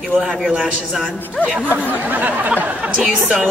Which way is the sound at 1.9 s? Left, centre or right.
Right.